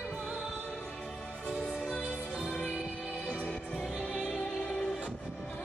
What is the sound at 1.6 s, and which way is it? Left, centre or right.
Music, centre.